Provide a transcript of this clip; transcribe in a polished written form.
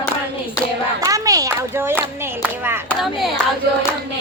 સેવા. તમે આવજો અમને લેવા. તમે આવજો અમને.